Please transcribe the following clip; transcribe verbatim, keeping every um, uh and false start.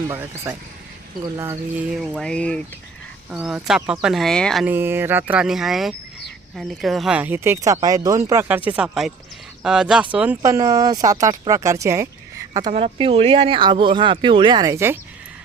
बघा कसं आहे, गुलाबी, व्हाईट, अं, चाफा पण आहे आणि रातराणी आहे आणि क- हां, इथे एक चाफा आहे. दोन प्रकारचे चाफा आहेत. अं, जास्वंद पण अं, सात आठ प्रकारची आहे. आता मला पिवळी आणि आबो, हां, पिवळी आणायची आहे.